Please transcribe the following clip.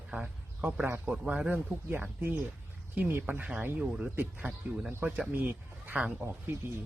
คะก็ปรากฏว่าเรื่องทุกอย่างที่มีปัญหาอยู่หรือติดขัดอยู่นั้นก็จะมีทางออกที่ดี